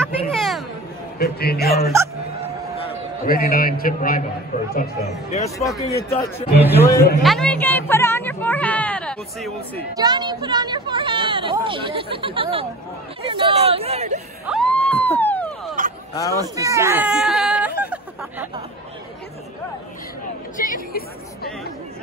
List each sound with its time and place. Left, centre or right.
0.0 s a sound: centre
1.2 s a man's voice: left
3.4 s a woman's voice: left
5.6 s speech: centre
6.6 s speech: centre
7.0 s a man's voice: left
7.2 s speech: centre
9.9 s speech: centre
14.5 s a sound: centre
16.3 s a sound: centre
20.5 s a woman's voice: left